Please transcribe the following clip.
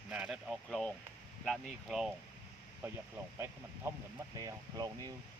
นาได้ไปออกคลองละนี่คลอง ก็อย่าคลองไปก็มันท่อมกันหมดแล้วคลองนี่